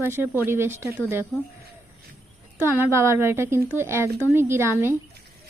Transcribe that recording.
পাশের পরিবেশটা তো দেখো। তো আমার বাবার বাড়িটা কিন্তু একদমই গ্রামে।